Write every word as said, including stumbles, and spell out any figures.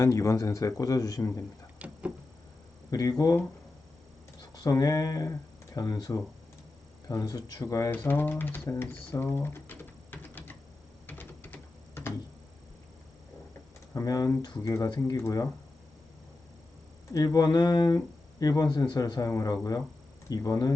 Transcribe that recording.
이 번 센서에 꽂아주시면 됩니다. 그리고 속성의 변수, 변수 추가해서 센서 이 하면 두 개가 생기고요. 일 번은 일 번 센서를 사용을 하고요. 이 번은